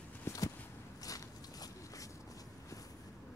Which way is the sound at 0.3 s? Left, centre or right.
Left.